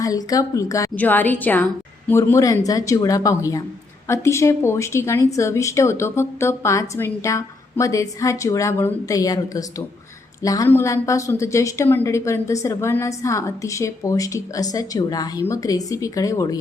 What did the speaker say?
हलका फुलका ज्वारीच्या मुरमुऱ्यांचा चिवडा पाहूया. अतिशय पौष्टिक आणि चविष्ट होतो. फक्त 5 मिनिटांमध्येच हा चिवडा बनवून तयार होत असतो. लहान मुलांपासून तर ज्येष्ठ मंडळीपर्यंत सर्वांनाच हा अतिशय पौष्टिक असा चिवडा आहे. मग रेसिपीकडे वळूया.